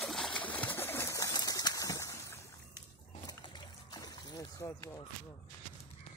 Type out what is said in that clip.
اسفالت با آسفالت.